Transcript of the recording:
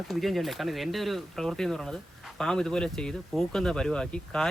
വിജയം ചെയ്യണ്ടേ? കാരണം എൻ്റെ ഒരു പ്രവൃത്തി എന്ന് പറയുന്നത് ഫാം ഇതുപോലെ ചെയ്ത് പൂക്കുന്ന പരുവാക്കി കായ.